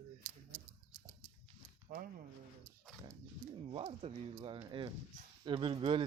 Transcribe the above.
Var mı böyle? Yani vardır yıllar. Evet. Öbür böyle.